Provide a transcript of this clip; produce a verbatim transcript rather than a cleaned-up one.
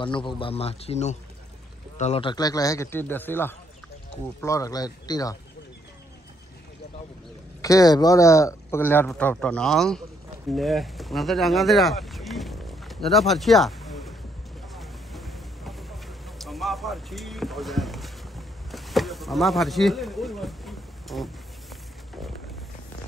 นุพบามาชินุ ตลอดตะไกลๆให้กติเดซิล่ะ กูปลอดตะไกลตีละ เคบอดปกลาตอตน้อง เน่ งานเสด็จงานเสด็จ จะได้ผัดเชีย มาผัดชี มาผัดชี